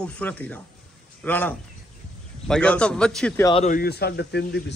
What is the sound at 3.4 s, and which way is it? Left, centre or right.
Speech, centre.